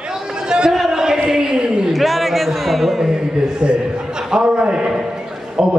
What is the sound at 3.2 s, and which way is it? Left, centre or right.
A man's voice, right.